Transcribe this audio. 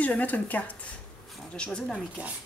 Je vais mettre une carte. Donc, je vais choisir dans mes cartes.